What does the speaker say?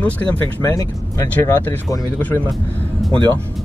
Aussieht am Pfingstmontag. Wenn es schön Wetter ist, gehe ich wieder schwimmen. Und ja.